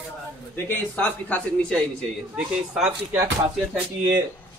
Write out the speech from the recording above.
देखिए इस सांप की खासियत नीचे आई, नीचे आई। देखिए इस सांप की क्या खासियत है कि ये।